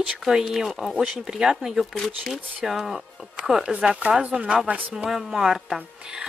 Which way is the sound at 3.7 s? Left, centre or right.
Right.